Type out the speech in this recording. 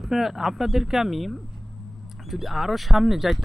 আপনাদেরকে আমি যদি আরও সামনে যাই।